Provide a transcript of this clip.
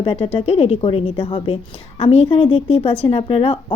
ব্যাটারটাকে রেডি করে নিতে হবে। আমি এখানে দেখতেই পাচ্ছেন আপনারা।